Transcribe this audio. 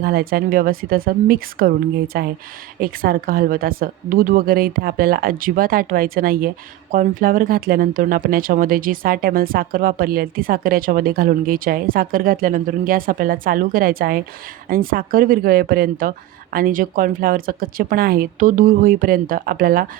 घालायचं आणि व्यवस्थित असं मिक्स करून घ्यायचं आहे, एकसारखं हलवत असं. दूध वगैरे इथे आपल्याला अजिबात आटवायचं नाही आहे. कॉर्नफ्लॉवर घातल्यानंतर आपण याच्यामध्ये जी 60 ml साखर वापरली आहे ती साखर याच्यामध्ये घालून घ्यायची आहे. साखर घातल्यानंतर गॅस आपल्याला चालू करायचा आहे आणि साखर विरघळेपर्यंत आणि जे कॉर्नफ्लॉवरचा कच्चेपणा आहे तो दूर होईपर्यंत आपल्याला.